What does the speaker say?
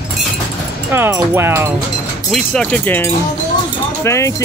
Oh, wow. We suck again. Thank you.